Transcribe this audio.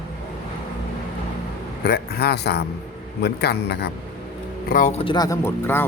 และ 53 เหมือนกันนะครับ เราก็จะได้ทั้งหมด 9